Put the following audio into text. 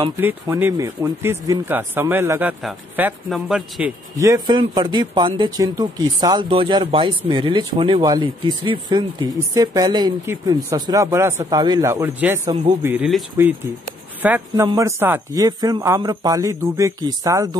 Complete होने में 29 दिन का समय लगा था। फैक्ट नंबर 6, ये फिल्म प्रदीप पांडे चिंटू की साल 2022 में रिलीज होने वाली तीसरी फिल्म थी। इससे पहले इनकी फिल्म ससुरा बड़ा सतावेला और जय शंभू भी रिलीज हुई थी। फैक्ट नंबर 7, ये फिल्म आम्रपाली दुबे की साल।